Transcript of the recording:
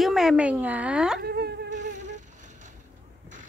You Memeng, ah.